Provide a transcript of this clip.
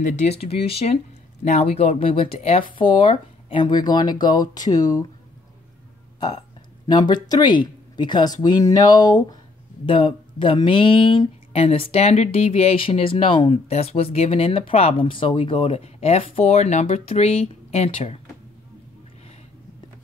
The distribution. Now we went to F4, and we're going to go to number 3, because we know the mean and the standard deviation is known. That's what's given in the problem. So we go to F4, number 3, enter.